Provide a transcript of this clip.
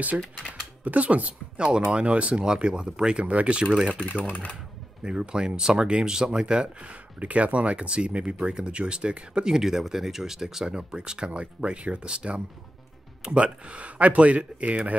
But this one's, all in all, I know I've seen a lot of people have to break them, but I guess you really have to be going, maybe you're playing summer games or something like that, or decathlon. I can see maybe breaking the joystick, but you can do that with any joystick. So I know it breaks kind of like right here at the stem. But I played it and I